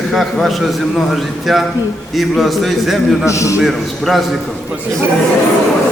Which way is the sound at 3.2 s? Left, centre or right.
Left.